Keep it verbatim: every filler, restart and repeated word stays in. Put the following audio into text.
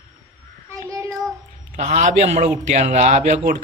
റാബി നമ്മളെ കുട്ടിയാണ്. റാബിയൊക്കെ.